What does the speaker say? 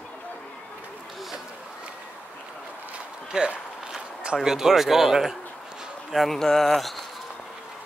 Okej. Vet du vad du ska, Burger eller? En.